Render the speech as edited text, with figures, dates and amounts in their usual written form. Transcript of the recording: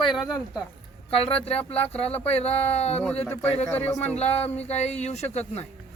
पैरा झालता काल रात्री आपला 11ला पैरा, म्हणजे ते पैरा करी म्हणला मी काही येऊ शकत नाही.